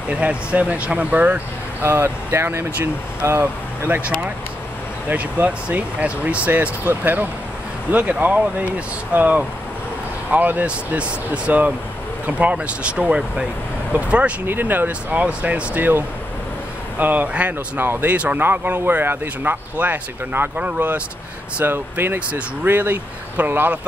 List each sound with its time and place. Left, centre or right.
0.1 s speech: centre
1.9 s speech: right
5.1 s speech: right
14.4 s speech: right
14.9 s speech: right
17.0 s speech: right